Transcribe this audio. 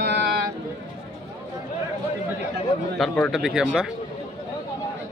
তারপর এটা দেখি আমরা।